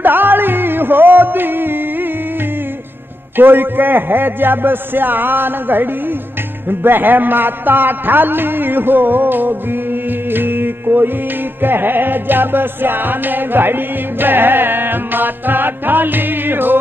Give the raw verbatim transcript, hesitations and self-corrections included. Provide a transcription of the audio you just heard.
डाली होगी। कोई कहे जब स्यान घड़ी बह माता ठाली होगी। कोई कहे जब स्यान घड़ी बह माता ठाली हो।